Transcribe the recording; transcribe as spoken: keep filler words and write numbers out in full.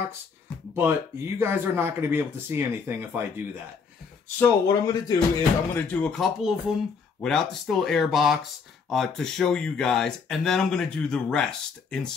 But you guys are not gonna be able to see anything if I do that. So what I'm gonna do is I'm gonna do a couple of them without the still air box uh, to show you guys, and then I'm gonna do the rest in